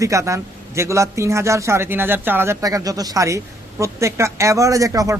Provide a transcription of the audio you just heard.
কাতান, যেগুলা 3000, 3500, 4000 টাকার যত শাড়ি, প্রত্যেকটা অ্যাভারেজ একটা অফার।